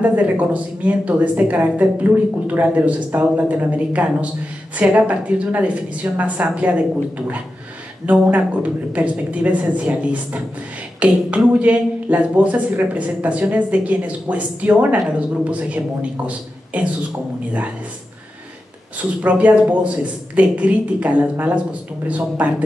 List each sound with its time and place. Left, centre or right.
0.0 s a woman's voice: right
18.9 s a woman's voice: right